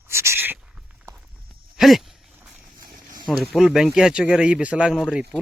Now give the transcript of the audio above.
ಹಲಿ ನೋಡ್ರಿ, ಫುಲ್ ಬೆಂಕಿ ಹಚ್ಚೋಗ್ಯಾರ ಈ ಬಿಸಿಲಾಗ ನೋಡ್ರಿ. ಫುಲ್.